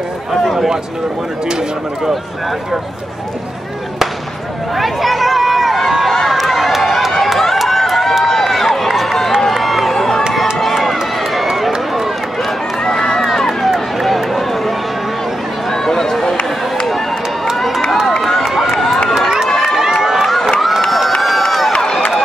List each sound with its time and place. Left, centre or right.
4.7 s run: centre
9.9 s crowd: centre
10.3 s run: centre
14.0 s run: centre
15.7 s a sound: centre
18.4 s run: centre
19.1 s crowd: centre
20.0 s run: centre
21.5 s run: centre